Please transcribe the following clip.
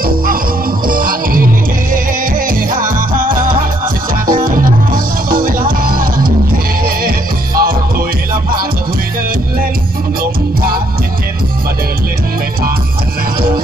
เป่าคุยแล้วพาจะทุยเดินเล่นลมพัดเย็นๆมาเดินเล่นไปตามพนา